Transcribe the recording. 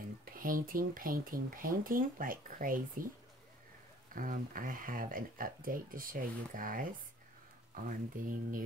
Painting, painting, painting like crazy. I have an update to show you guys on the new